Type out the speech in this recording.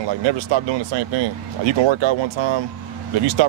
Like, never stop doing the same thing. Like, you can work out one time, but if you stop